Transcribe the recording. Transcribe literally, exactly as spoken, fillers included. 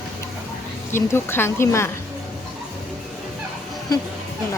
กินทุกครั้งที่มา